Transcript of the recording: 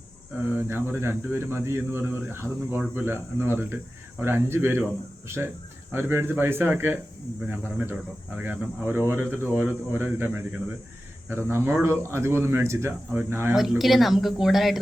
ഞാൻ പറഞ്ഞു 2 പേര് മതി എന്ന് പറഞ്ഞു. അതൊന്നും കുഴപ്പമില്ല എന്ന് പറഞ്ഞിട്ട് അവർ 5 പേര് വന്നു. പക്ഷേ അവർ മേടിച്ച പൈസ ഒക്കെ ഞാൻ പറഞ്ഞില്ല കേട്ടോ. അത് കാരണം അവർ ഓരോരുത്തരും ഓരോ ഓരോ ഇതിലാണ് മേടിക്കണത്. കാരണം നമ്മളോട് അധികമൊന്നും മേടിച്ചില്ല. അവർ ന്യായമായിട്ടുള്ള ഒരിക്കലും നമുക്ക് കൂടുതലായിട്ട്.